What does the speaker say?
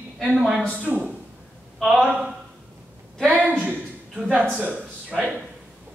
N minus 2 are tangent to that surface, right?